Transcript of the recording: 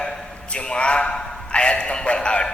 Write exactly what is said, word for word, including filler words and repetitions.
জুমআ আয়াত নম্বর আট।